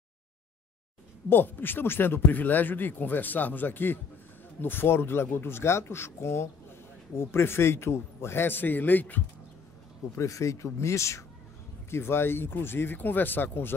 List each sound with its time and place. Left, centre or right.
1.3 s a man's voice: left
10.1 s a man's voice: left